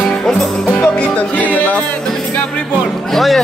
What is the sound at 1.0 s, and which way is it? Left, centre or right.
Music, left.